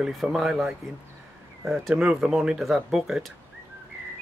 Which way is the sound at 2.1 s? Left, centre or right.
Centre.